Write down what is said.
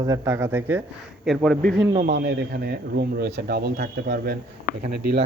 টাকা থেকে। এরপরে বিভিন্ন মানের এখানে রুম রয়েছে, ডাবল থাকতে পারবেন এখানে, ডিলাক্স।